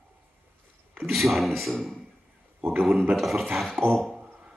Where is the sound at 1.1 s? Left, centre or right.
Centre.